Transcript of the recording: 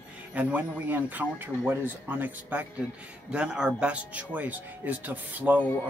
And when we encounter what is unexpected, then our best choice is to flow.